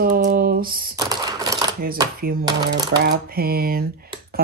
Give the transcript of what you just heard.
Here's a few more brow pen.